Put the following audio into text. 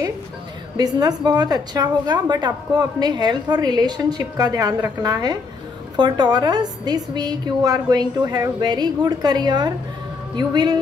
Business बहुत अच्छा होगा, बट आपको अपने हेल्थ और रिलेशनशिप का ध्यान रखना है। For Taurus, this week you are going to have very good career. You will